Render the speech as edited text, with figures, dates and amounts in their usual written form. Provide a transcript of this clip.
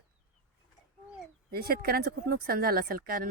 म्हणजे शेतकऱ्यांचं खूप नुकसान झालं असेल कारण.